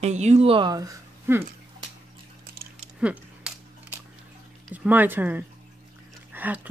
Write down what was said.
And you lost. It's my turn. I have to.